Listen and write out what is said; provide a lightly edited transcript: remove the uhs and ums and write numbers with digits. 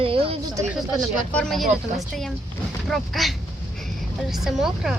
Люди йдуть так швидко на платформу їдуть, то ми стаємо. Пробка. Все мокро.